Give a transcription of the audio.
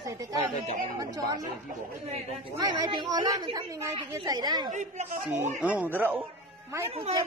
ไม่ได้จับมัน มันช้อน ที่บอกให้ต้อง ไม่หมายถึงออร่ามันทำยังไงถึงจะใส่ได้ Si, oh, dira oh. ไม่คุณเจี๊ยบ